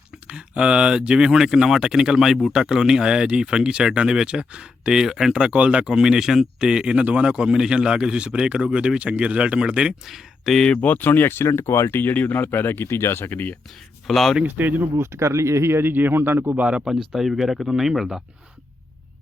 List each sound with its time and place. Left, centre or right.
0.3 s speech: right
5.3 s speech: right
5.9 s speech: centre
6.7 s speech: centre
10.1 s speech: centre
10.8 s speech: left
12.5 s speech: left
13.3 s speech: left
14.1 s speech: centre
14.4 s speech: right
14.8 s speech: right
15.7 s speech: right
16.7 s speech: centre